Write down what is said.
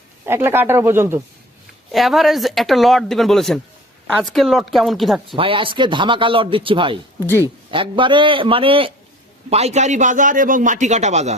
1,18,000 পর্যন্ত। এভারেজ একটা লট দিবেন বলেছেন, আজকের লট কেমন কি থাকছে? ভাই আজকে ধামাকা লট দিচ্ছি ভাই। জি। একবারে মানে পাইকারি বাজার এবং মাটি কাটা বাজার।